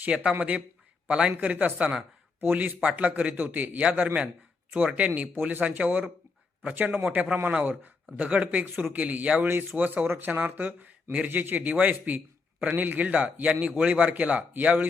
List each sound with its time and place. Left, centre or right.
0.0 s a man's voice: right